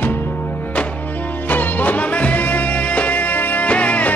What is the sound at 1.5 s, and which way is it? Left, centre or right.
Music, left.